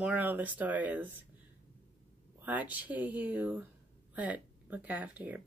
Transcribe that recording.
Moral of the story is, watch who you let look after your